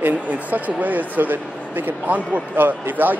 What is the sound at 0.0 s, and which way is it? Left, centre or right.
A man's voice, right.